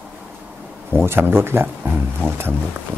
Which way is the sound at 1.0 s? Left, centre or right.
Right.